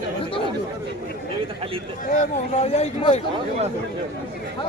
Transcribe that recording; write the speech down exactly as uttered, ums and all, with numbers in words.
ए, या इकडे.